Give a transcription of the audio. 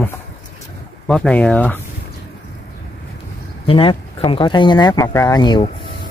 Bóp này nhánh ác không có thấy nhánh ác mọc ra nhiều.